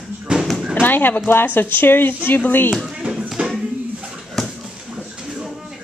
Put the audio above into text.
And I have a glass of Cherries Jubilee.